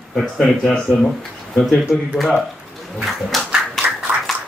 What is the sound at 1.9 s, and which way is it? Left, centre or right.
Speech, centre.